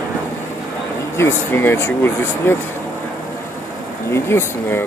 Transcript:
Единственное, чего здесь нет, не единственное, а